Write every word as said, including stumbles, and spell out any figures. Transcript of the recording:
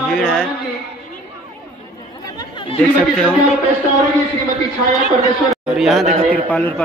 भीड़ है, देख सकते हो। और यहाँ देखो तिरपाल उरपाल।